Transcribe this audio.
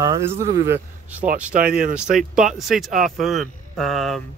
There's a little bit of a slight stain there on the seat, but the seats are firm.